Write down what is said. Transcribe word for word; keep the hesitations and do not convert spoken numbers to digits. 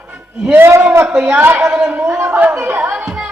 ಹೇಳು ಮತ್ತೆ, ಯಾಕಂದ್ರೆ ಮೂರು ಗೊತ್ತಿಲ್ಲ ನೀನ.